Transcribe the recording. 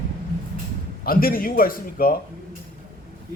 안 되는 이유가 있습니까?